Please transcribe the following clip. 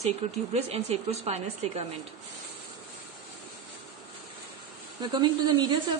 Sacrotuberous and sacrospinous ligament. Now coming to the medial surface.